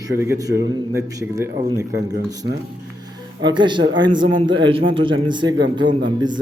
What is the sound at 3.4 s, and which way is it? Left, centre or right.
A man's voice, centre.